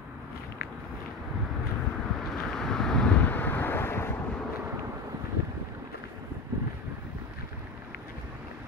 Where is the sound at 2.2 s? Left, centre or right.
Centre.